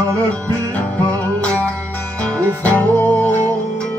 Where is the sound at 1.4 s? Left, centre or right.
Centre.